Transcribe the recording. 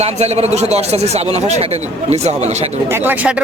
দাম চাইলে পরে 210 চাচ্ছি, চাবো না, 60-এর নিচে হবে না, 60-এর উপরে। 1 লাখ 60-এর।